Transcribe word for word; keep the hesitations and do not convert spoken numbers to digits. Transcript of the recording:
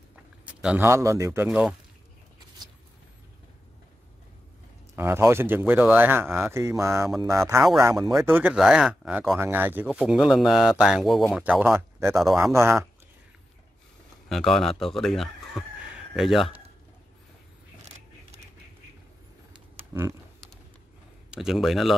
Lên hết, lên đều trưng luôn. À, thôi xin dừng video tại đây ha. À, khi mà mình tháo ra mình mới tưới kích rễ ha. À, còn hàng ngày chỉ có phun nó lên tàn qua qua mặt chậu thôi để tạo độ ẩm thôi ha. À, coi nè, tược có đi nè. Được chưa? Ừ. Nó chuẩn bị nó lên.